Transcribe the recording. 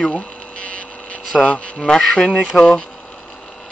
The mechanical.